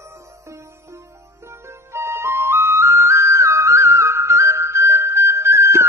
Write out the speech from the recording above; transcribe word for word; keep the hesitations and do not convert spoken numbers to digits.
(no speech)